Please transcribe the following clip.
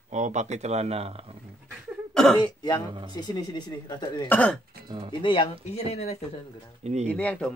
Oh, pakai celana. Ini yang sini sini sini, rada ini. Ini yang ini. Ini. Ini yang.